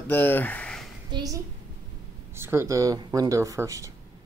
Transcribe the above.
The Daisy? Squirt the window first.